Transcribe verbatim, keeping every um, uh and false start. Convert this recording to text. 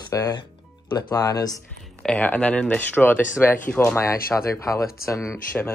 There, lip liners. Uh, and then in this drawer, this is where I keep all my eyeshadow palettes and shimmers.